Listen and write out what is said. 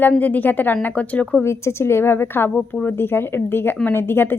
যে দীঘাতে রান্না করছিল, খুব ইচ্ছে ছিল এভাবে খাবো পুরো দীঘা দীঘা মানে দীঘাতে।